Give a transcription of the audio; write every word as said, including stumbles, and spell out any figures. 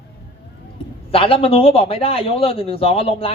ศาลรัฐธรรมนูญก็บอกไม่ได้ยกเลิกหนึ่งหนึ่งสองก็ล้มล้าง